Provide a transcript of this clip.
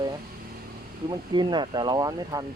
คือมันกินน่ะ แต่เราวัดไม่ทัน